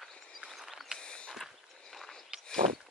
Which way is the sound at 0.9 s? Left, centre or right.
Centre.